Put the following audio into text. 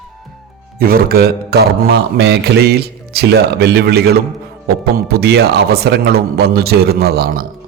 ഇവർക്ക് കർമ്മ മേഖലയിൽ ചില വെല്ലുവിളികളും ഒപ്പം പുതിയ അവസരങ്ങളും വന്നു ചേരുന്നതാണ്.